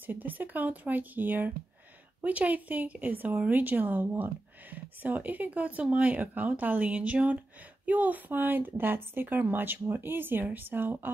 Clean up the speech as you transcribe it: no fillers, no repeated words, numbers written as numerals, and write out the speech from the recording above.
See this account right here, which I think is the original one. So if you go to my account, Alin Geone, you will find that sticker much more easier. So